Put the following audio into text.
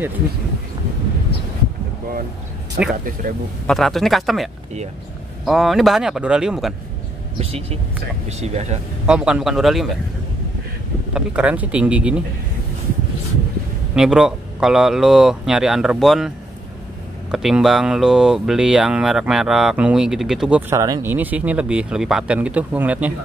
Underbone ini 400.000. 400 ini custom ya? Iya. Oh, ini bahannya apa? Duralium bukan? Besi sih. Besi biasa. Oh, bukan duralium ya? Tapi keren sih, tinggi gini. Nih bro, kalau lo nyari underbone ketimbang lo beli yang merek-merek Nui gitu-gitu, gue saranin ini sih, ini lebih paten gitu gue ngeliatnya.